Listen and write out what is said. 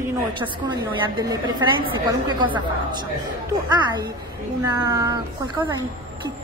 Di noi, ciascuno di noi ha delle preferenze, qualunque cosa faccia. Tu hai qualcosa che